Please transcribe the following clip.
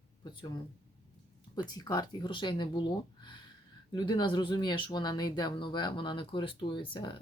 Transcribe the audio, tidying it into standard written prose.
По цій карті грошей не було. Людина зрозуміє, що вона не йде в нове, вона не користується.